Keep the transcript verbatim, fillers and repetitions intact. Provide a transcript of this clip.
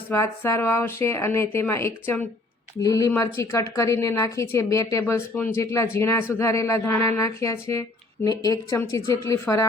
સ્વાદ સારો આવશે. અને તેમાં એક ચમચ લીલી મરચી કટ કરીને નાખી છે, બે ટેબલ સ્પૂન જેટલા ઝીણા સુધારેલા ધાણા નાખ્યા છે ને એક ચમચી જેટલી ફરાળ.